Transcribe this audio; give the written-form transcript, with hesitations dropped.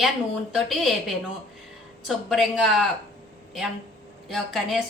నూనెతోటి వేపాను శుభ్రంగా. కనీసం.